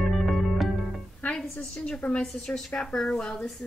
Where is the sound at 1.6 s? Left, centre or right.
Centre.